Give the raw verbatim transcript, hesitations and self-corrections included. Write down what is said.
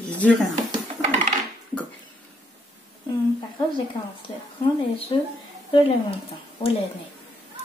Je dis rien. Go. Par contre, je commence. Le front, les joues ou le menton, ou le nez.